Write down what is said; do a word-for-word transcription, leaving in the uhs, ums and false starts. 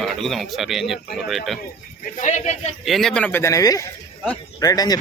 అడుగుదాం ఒకసారి ఏం చెప్తున్నారు రేటు. ఏం చెప్తున్నావు పెద్దనేవి రేట్ ఏం?